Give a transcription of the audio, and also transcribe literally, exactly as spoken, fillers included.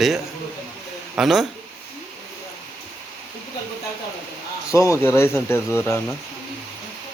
అను సోముకి rice అంటే చూరా అన్న.